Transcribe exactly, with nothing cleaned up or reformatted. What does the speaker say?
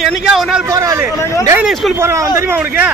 என்னைக்கா ஒரு நாள் போறாள், டெய்லி ஸ்கூல் போறான் அவன் தெரியுமா உனக்கு?